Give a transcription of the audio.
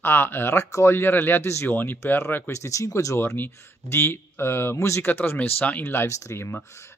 A raccogliere le adesioni per questi 5 giorni di musica trasmessa in live stream.